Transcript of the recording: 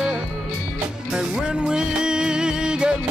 And when we get